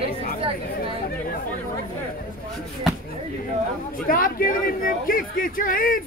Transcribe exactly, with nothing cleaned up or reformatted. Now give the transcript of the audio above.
Stop giving him them kicks. Get your hands.